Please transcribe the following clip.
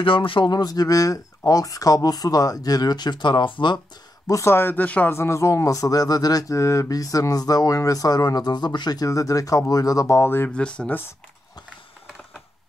Görmüş olduğunuz gibi AUX kablosu da geliyor çift taraflı. Bu sayede şarjınız olmasa da ya da direkt bilgisayarınızda oyun vesaire oynadığınızda bu şekilde direkt kabloyla da bağlayabilirsiniz.